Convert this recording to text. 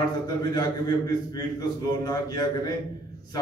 60-70 पे जाके भी अपनी स्पीड को स्लो ना किया करें।